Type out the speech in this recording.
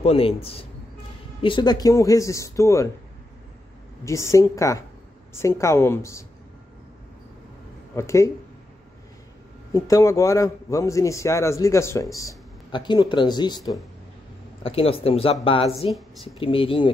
Componentes. Isso daqui é um resistor de 100K, 100K ohms, ok? Então agora vamos iniciar as ligações. Aqui no transistor, aqui nós temos a base, esse primeirinho.